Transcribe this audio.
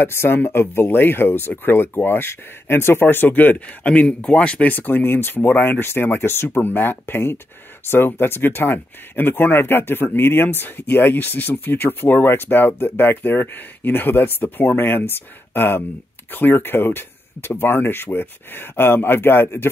Some of Vallejo's acrylic gouache, and so far so good. I mean, gouache basically means, from what I understand, like a super matte paint. So that's a good time. In the corner, I've got different mediums. Yeah, you see some future floor wax back there. You know, that's the poor man's clear coat to varnish with. I've got